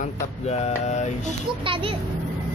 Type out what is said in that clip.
Mantap guys. Pupuk tadi.